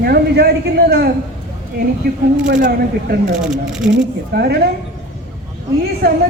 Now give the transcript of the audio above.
ഞാൻ വിചാരിക്കുന്നത് എനിക്ക് കൂവലാണ് കിട്ടേണ്ടതെന്നാണ് എനിക്ക്. കാരണം ഈ സമരം.